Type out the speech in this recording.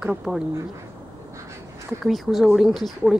Akropolí. V takových uzoulinkých uličkách.